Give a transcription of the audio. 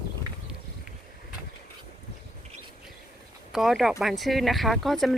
ก็ดอกบานชื่นนะคะ ก็จะ